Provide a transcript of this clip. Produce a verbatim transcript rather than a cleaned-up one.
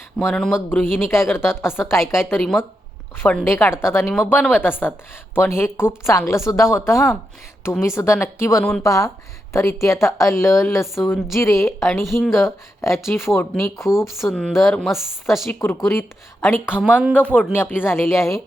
म्हणून मग गृहिणी काय करतात, असं काय काय तरी मग फंडे काढतात आणि मग बनवत असतात. पण हे खूप चांगलंसुद्धा होतं हां, तुम्हीसुद्धा नक्की बनवून पहा. तर इथे आता आलं, लसूण, जिरे आणि हिंग याची फोडणी खूप सुंदर मस्त अशी कुरकुरीत आणि खमंग फोडणी आपली झालेली आहे.